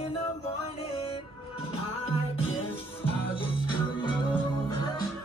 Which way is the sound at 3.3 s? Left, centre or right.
Centre.